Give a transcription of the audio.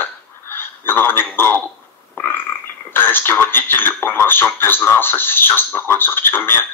Виновник был тайский водитель, он во всем признался, сейчас находится в тюрьме.